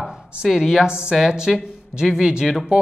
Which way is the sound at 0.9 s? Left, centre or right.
Right.